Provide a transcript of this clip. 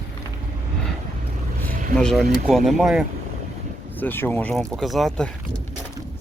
На жаль, нікого немає. Це що можу вам показати.